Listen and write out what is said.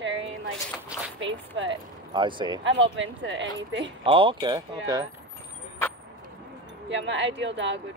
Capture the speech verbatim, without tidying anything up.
Sharing like space, but I see. I'm open to anything. Oh, okay, okay. Yeah. Yeah, my ideal dog would